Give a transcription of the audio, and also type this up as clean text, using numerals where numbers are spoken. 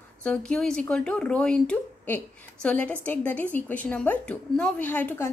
So Q is equal to rho into A. So let us take that is equation number 2. Now we have to